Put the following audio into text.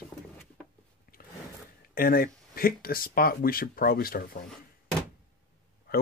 And I picked a spot we should probably start from. I